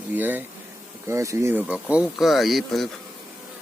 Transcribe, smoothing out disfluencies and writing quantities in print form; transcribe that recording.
Є якась є вибраковка, а є.